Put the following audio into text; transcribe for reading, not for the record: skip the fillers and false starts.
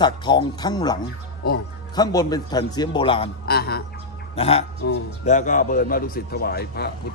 สักทองทั้งหลัง โอ้ ข้างบนเป็นแผ่นเสียมโบราณ อ่าฮะ นะฮะ แล้วก็เบิร์นมาลูกศิษย์ถวายพระพุทธ